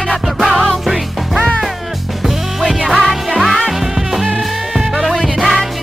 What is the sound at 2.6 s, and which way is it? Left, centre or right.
Music, centre.